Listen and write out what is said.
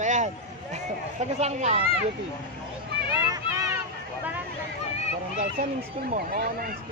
Ayan. Taga saan ka, Beauty? Barangay. Barangay. Saan yung school mo? O anong school?